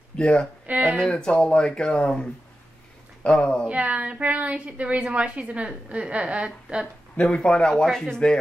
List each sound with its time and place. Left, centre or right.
0.2 s speech: centre
0.7 s speech: right
0.9 s speech: centre
3.3 s speech: centre
3.6 s a woman's voice: right
7.2 s speech: centre
7.7 s speech: centre